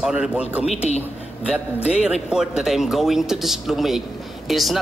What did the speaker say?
Honorable Committee that the report that I'm going to make is not